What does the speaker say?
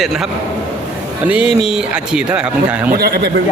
นะครับ วันนี้มีอัดฉีดเท่าไหร่ครับลุงชายทั้งหมด